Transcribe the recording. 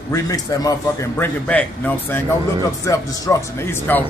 Remix that motherfucker and bring it back. You know what I'm saying? Go look up Self-Destruction, the East Coast.